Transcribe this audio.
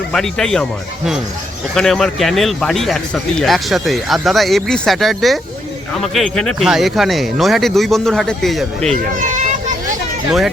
বাড়িটাই আমার। ওখানে আমার ক্যানেল বাড়ি একসাথেই আছে। একসাথে। আর দাদা এভরি স্যাটারডে আমাকে এখানে পেয়ে হ্যাঁ, এখানে নৈহাটি দুই বন্ধুর হাটে পেয়ে যাবে। পেয়ে যাবে। নৈহাটি।